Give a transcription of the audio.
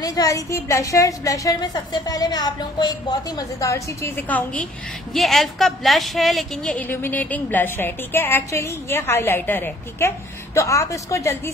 जा रही थी ब्लशर्स। ब्लशर में सबसे पहले मैं आप लोगों को एक बहुत ही मज़ेदार सी चीज़ दिखाऊंगी। ये एल्फ का ब्लश है, लेकिन ये इल्यूमिनेटिंग ब्लश है, ठीक है। एक्चुअली ये हाइलाइटर है, ठीक है। तो आप इसको जल्दी